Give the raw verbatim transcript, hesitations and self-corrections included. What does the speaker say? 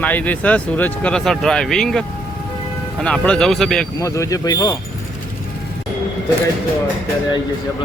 આવી જશે. સૂરજ કરે છે ડ્રાઇવિંગ અને આપણે જવું છે બેંકમાં. જોજે ભાઈ હો. તો કઈ અત્યારે આવી જશે આપણે.